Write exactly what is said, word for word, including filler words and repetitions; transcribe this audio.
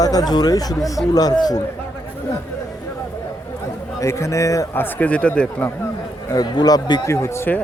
এলাকা জুড়েই শুধু ফুল আর ফুল। এখানে আজকে যেটা দেখলাম, গোলাপ বিক্রি হচ্ছে।